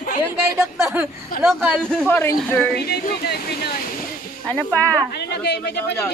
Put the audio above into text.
Yung kay Doktor, local. Foreigner. Pinoy, Pinoy, Pinoy. Ano pa? Ano na kayo? May dapat.